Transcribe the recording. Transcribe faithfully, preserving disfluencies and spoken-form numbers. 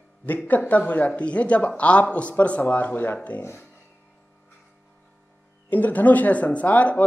दिक्कत तब हो जाती है जब आप उस पर सवार हो जाते हैं। इंद्रधनुष है संसार और।